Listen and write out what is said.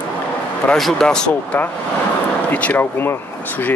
Para ajudar a soltar e tirar alguma sujeira.